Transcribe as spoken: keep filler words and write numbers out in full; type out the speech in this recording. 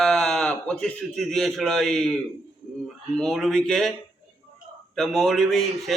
প্রতিশ্রুতি দিয়েছিল এই মৌলবীকে। তা মৌলবী সে।